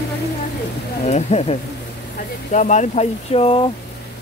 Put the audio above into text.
자, 많이 파십시오.